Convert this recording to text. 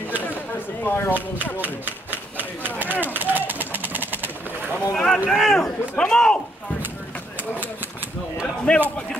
Suppressive fire on those buildings. Come on down! Come on! Man, off.